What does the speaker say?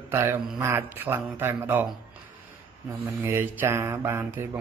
តែអំណាចខ្លាំងតែម្ដងណា មិនងាយចាបានទេ។